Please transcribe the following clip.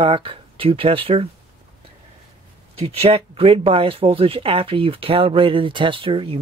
Tube tester. To check grid bias voltage after you've calibrated the tester, you